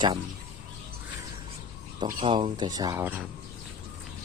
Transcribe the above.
จำต้องเข้าตั้งแต่เช้านะครับ